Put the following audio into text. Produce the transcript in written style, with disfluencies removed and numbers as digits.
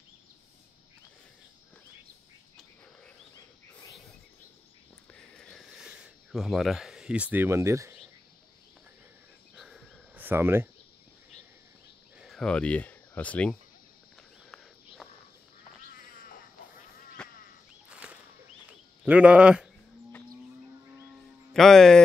वो हमारा इस देव मंदिर सामने, और ये हसलिंग। लूना कहाँ है?